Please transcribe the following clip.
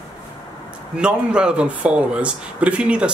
Non-relevant followers, but if you need that